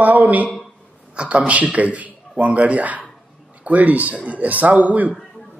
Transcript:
Haoni, akamshika hivi kuangalia, kweli Esau huyu?